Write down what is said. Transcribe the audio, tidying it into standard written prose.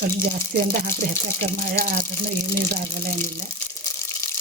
ಸ್ವಲ್ಪ ಜಾಸ್ತಿ ಅಂತ ಹಾಕ್ರಿ, ಹೆಚ್ಚು ಕಮ್ಮಿ ಆದ್ರೂ ಏನೂ ಇದಾಗಲ್ಲ, ಏನಿಲ್ಲ.